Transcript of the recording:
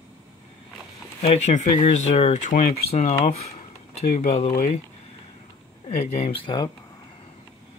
Action figures are 20% off too, by the way, at GameStop.